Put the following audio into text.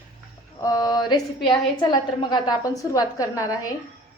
Recipe आहे. चला तर मग आता आपण सुरुवात करणार आहे.